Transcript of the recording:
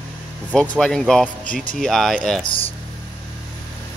Volkswagen Golf GTI S.